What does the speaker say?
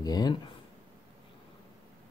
Again.